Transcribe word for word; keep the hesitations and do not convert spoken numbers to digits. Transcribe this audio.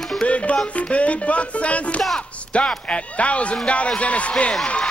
Big bucks, big bucks, and stop! Stop at thousand dollars and a spin.